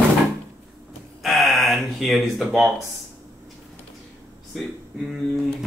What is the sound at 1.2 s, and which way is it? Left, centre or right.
Speech, centre.